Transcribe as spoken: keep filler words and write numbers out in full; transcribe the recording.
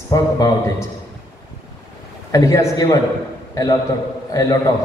Spoke about it. And he has given a lot of, a lot of.